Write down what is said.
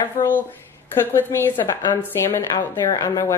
Several cook with me's on salmon out there on my website.